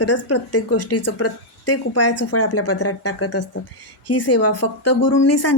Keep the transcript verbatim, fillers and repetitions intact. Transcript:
खरंच प्रत्येक गोष्टीचं, प्रत्येक उपायाचं फळ आपल्या पदरात टाकत असतात. ही सेवा फक्त गुरूंनी सांगितली.